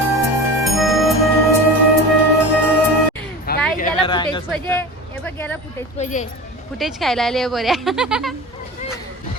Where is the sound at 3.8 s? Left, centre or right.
Centre.